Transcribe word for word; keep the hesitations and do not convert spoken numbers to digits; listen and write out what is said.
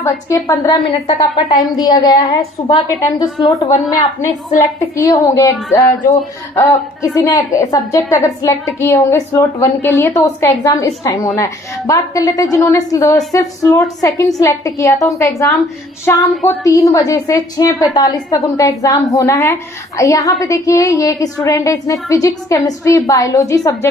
बज के पंद्रह मिनट तक आपका टाइम दिया गया है। सुबह के टाइम जो स्लॉट वन में आपने सिलेक्ट किए होंगे, जो आ, किसी ने सब्जेक्ट अगर सिलेक्ट किए होंगे स्लॉट वन के लिए तो उसका एग्जाम इस टाइम होना है। बात कर लेते हैं जिन्होंने सिर्फ slot second select किया था उनका एग्जाम शाम को तीन बजे से छह पैंतालीस तक उनका एग्जाम होना है। यहाँ पे देखिए ये एक स्टूडेंट है, इसने physics, chemistry, biology subject.